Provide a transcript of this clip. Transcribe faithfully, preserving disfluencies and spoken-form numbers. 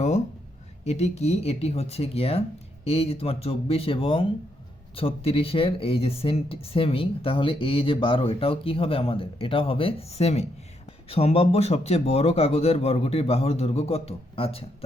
এটি কি? এটি হচ্ছে গিয়া এই যে তোমার চব্বিশ এবং ছত্রিশের এই যে সেন্টি সেমি, তাহলে এই যে বারো, এটাও কি হবে আমাদের? এটাও হবে সেমি। সম্ভাব্য সবচেয়ে বড় কাগজের বর্গটির বাহুর দৈর্ঘ্য কত? আচ্ছা।